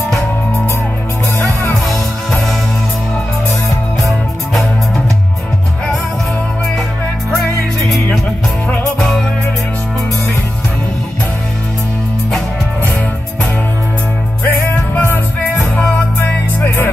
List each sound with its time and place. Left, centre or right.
1.9 s music: centre
14.4 s music: left
16.3 s music: left